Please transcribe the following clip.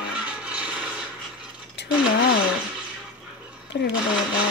Too loud. Put it all the way down.